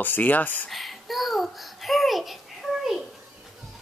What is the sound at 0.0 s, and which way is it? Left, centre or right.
Speech, left.